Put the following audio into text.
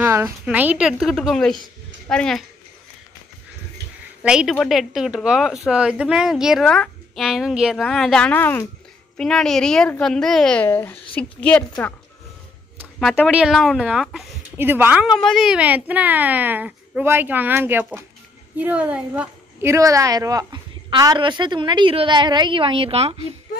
Night எடுத்துக்கிட்டு இருக்கோம் guys. பாருங்க, லைட்டு போட்டு எடுத்துக்கிட்டு இருக்கோம். ஸோ இதுவுமே கியர் தான், என் இதுவும் கியர் தான் அது. ஆனால் பின்னாடி ரியருக்கு வந்து 6 கியர்ஸ் தான், மற்றபடி எல்லாம் ஒன்று தான். இது வாங்கும் போது இவன் எத்தனை ரூபாய்க்கு வாங்கினான்னு கேட்போம். 20,000 ரூபா. 20,000 ரூபா. 6 வருஷத்துக்கு முன்னாடி 20,000 ரூபாய்க்கு வாங்கியிருக்கான். இப்போ.